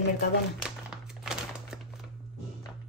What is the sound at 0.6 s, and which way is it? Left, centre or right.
Crumpling, centre.